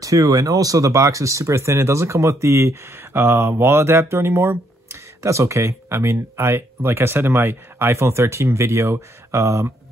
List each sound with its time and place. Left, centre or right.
0.0 s speech: right